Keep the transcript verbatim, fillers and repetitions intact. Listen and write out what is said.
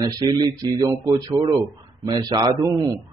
नशीली चीजों को छोड़ो। मैं साधु हूँ।